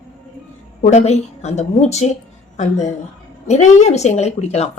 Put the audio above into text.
புடவை, அந்த மூச்சு, அந்த நிறைய விஷயங்களை குறிக்கலாம்.